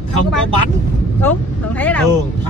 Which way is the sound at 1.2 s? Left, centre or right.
Centre.